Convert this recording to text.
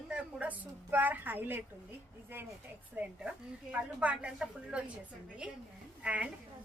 అంతా కూడా super highlight ఉంది. డిజైన్ అయితే ఎక్సలెంట్. పళ్ళు పార్ట్ అంతా ఫుల్ వచ్చేసింది. అండ్.